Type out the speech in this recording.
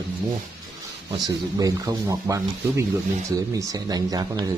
Mua hoặc sử dụng bền không, hoặc bạn cứ bình luận bên dưới, mình sẽ đánh giá con này.